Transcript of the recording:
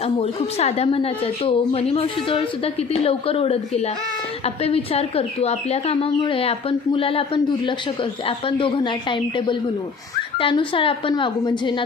अमोल खूप साध्या मनाचा आहे. तो मनीमावशीजवळ सुद्धा किती लवकर ओढत गेला. आपे विचार करतो, आपल्या कामामुळे आपण मुलाला आपण दुर्लक्ष करतो. आपण दोघांना टाईम टेबल बनवू, त्यानुसार आपण वागू, म्हणजे ना.